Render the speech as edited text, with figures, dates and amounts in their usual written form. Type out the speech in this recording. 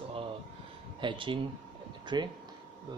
Hatching tray.